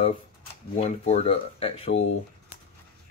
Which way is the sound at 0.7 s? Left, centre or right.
Left.